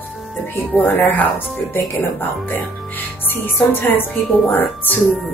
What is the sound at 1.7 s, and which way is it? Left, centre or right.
Speech, left.